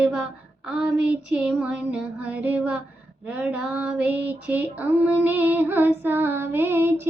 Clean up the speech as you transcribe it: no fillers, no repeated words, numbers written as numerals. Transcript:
આવે છે મન હરવા, રડાવે છે અમને હસાવે છે.